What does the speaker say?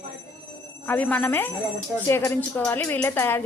అవి మనమే సేకరించుకోవాలి, వీళ్ళే తయారు.